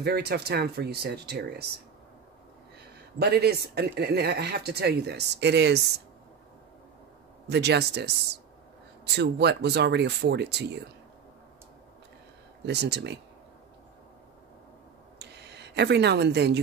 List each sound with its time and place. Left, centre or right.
0.0 s a man's voice: right
3.2 s a man's voice: right
7.4 s a man's voice: right
12.6 s a man's voice: right
15.1 s a sound: right